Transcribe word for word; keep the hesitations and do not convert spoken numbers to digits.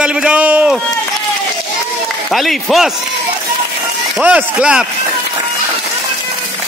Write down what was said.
ताली बजाओ, ताली, first first clap.